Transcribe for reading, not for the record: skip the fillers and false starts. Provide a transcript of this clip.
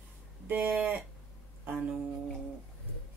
で、